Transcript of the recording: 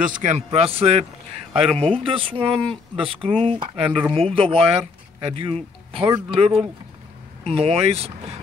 Just can press it. I remove this one, the screw, and remove the wire. And you heard little noise.